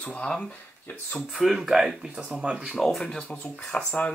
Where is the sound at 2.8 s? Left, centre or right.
Centre.